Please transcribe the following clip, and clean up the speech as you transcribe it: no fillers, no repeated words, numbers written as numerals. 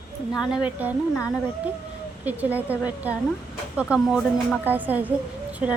నానబెట్టాను. నానబెట్టి ఫ్రిడ్జ్లో అయితే పెట్టాను. ఒక 3 నిమ్మకాయ సైజు. చూడండి.